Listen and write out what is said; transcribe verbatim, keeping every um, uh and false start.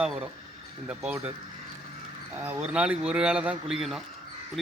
வரும் இந்த பவுடர். ஒரு நாளைக்கு ஒரு வேளை தான் குளிக்கணும்.